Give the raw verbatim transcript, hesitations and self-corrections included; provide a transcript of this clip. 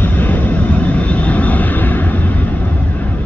(no speech)